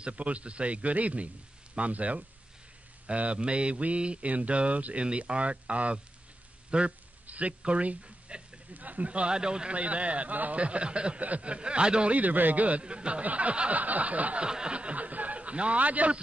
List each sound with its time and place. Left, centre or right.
0.0 s mantra: right
6.7 s speech: right
7.2 s mantra: right
8.3 s speech: right
8.7 s mantra: right
9.3 s speech: right
9.8 s mantra: right
10.6 s speech: right
12.1 s a man's voice: right
12.8 s speech: right
13.2 s mantra: right
14.4 s speech: right